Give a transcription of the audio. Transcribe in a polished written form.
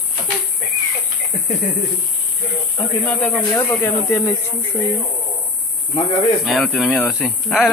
Aquí no tengo miedo porque no tiene hechizo ya. No me ha visto. Ya no tiene miedo, sí. Ah,